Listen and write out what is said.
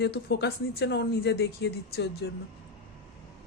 যেহেতু ফোকাস নিচ্ছে না, ও নিজে দেখিয়ে দিচ্ছে ওর জন্য।